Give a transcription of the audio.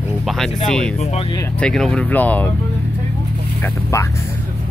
Behind the scenes, taking over the vlog. Got the box.